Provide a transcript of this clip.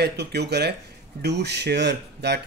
है तो क्यों करा है, do share that.